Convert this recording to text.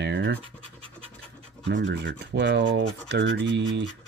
There. Numbers are 12, 30.